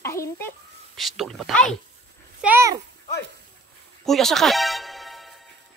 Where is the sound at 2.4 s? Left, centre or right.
Centre.